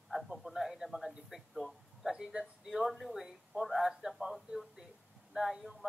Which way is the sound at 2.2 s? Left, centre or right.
Centre.